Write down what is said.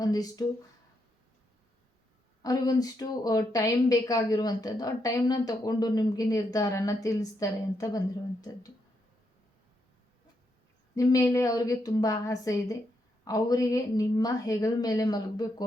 ಅವ್ರಿಗೊಂದಿಷ್ಟು time ಬೇಕಾಗಿರುವಂಥದ್ದು. ಆ ಟೈಮ್ನ ತಗೊಂಡು ನಿಮಗೆ ನಿರ್ಧಾರನ ತಿಳಿಸ್ತಾರೆ ಅಂತ ಬಂದಿರುವಂಥದ್ದು. ನಿಮ್ಮ ಮೇಲೆ ಅವ್ರಿಗೆ ತುಂಬ ಆಸೆ ಇದೆ. ಅವರಿಗೆ ನಿಮ್ಮ ಹೆಗಲ ಮೇಲೆ ಮಲಗಬೇಕು.